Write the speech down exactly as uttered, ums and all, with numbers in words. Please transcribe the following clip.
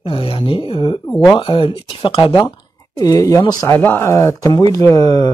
يعني والاتفاق هذا ينص على تمويل.